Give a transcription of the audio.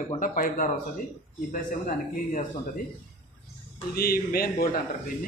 లేకుండా పైప్ ద్వారా వస్తుంది. ఈ బ్రష్ ఏమో దాన్ని క్లీన్ చేస్తుంటుంది. ఇది మెయిన్ బోల్ట్ అంటారు దీన్ని.